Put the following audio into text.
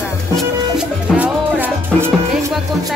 Y ahora vengo a contar.